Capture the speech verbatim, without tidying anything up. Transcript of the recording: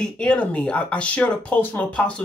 The enemy, I, I shared a post from Apostle